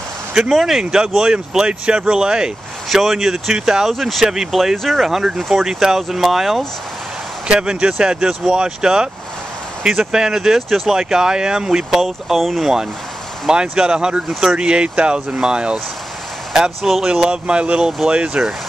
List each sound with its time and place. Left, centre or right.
0.4 s speech: centre
2.9 s speech: centre
3.9 s speech: centre
7.4 s speech: centre
12.4 s speech: centre
13.5 s speech: centre
16.5 s speech: centre
17.1 s speech: centre